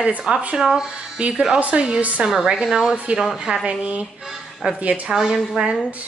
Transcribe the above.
It's optional, but you could also use some oregano if you don't have any of the Italian blend.